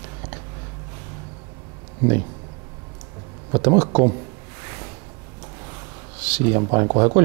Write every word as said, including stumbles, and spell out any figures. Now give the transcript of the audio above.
Nii, võtame õhku. Siia panen kohe kolm.